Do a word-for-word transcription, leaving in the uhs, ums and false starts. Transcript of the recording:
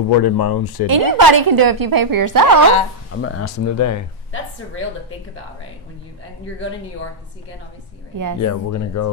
Billboard in my own city. Anybody can do it if you pay for yourself. Yeah. I'm gonna ask them today. That's surreal to think about, right? When you and you're going to New York this weekend, obviously, right? Yes. Yeah, we're gonna go.